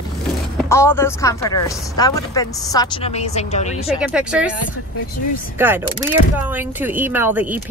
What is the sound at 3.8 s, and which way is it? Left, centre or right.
Speech, centre.